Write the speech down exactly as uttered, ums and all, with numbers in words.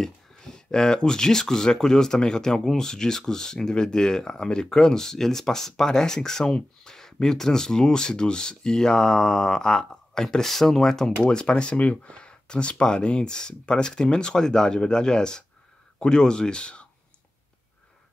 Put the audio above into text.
É, os discos, é curioso também que eu tenho alguns discos em D V D americanos, eles parecem que são meio translúcidos e a, a, a impressão não é tão boa, eles parecem meio transparentes, parece que tem menos qualidade, a verdade é essa. Curioso isso.